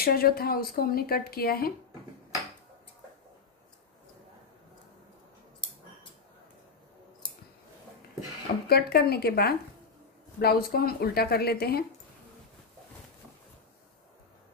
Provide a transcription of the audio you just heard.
Extra जो था उसको हमने कट किया है। अब कट करने के बाद ब्लाउज को हम उल्टा कर लेते हैं।